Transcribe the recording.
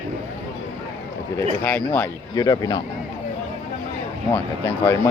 ก็สิได้ไปถ่ายงัวอีกอยู่เด้อพี่น้อง งัวก็จังคอยเม